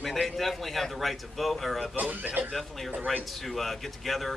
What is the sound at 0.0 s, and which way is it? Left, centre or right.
A man's voice, centre.